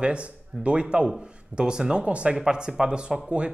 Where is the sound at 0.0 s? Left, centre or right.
Right.